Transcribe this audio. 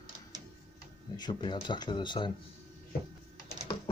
It should be exactly the same.